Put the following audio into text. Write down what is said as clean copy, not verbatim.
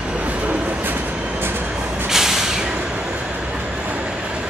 (no speech)